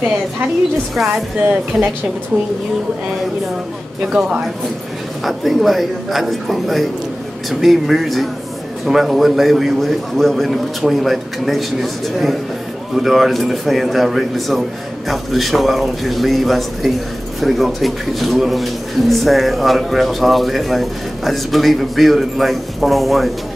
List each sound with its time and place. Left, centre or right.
0.9 s a man's voice: centre
1.5 s a woman's voice: centre
4.0 s a woman's voice: centre